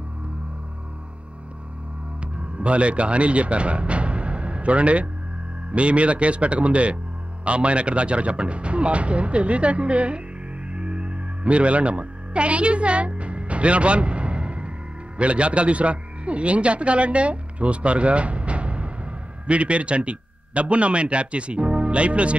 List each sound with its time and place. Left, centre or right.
2.3 s speech: right
10.7 s music: right
15.1 s a man's voice: right